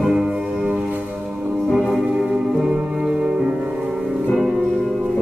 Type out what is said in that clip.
(no speech)